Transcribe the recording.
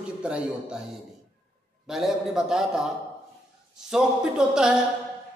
की तरह ही होता है ये भी। पहले हमने बताया था सोकपिट होता है।